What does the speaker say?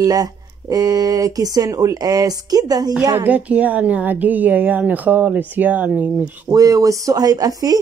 كيسين قلقاس كده يعني. حاجات يعني عادية يعني خالص يعني مش. والسوق هيبقى فيه.